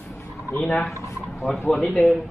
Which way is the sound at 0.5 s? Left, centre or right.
Left.